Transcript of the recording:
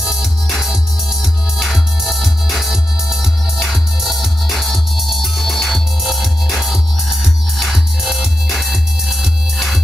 (no speech)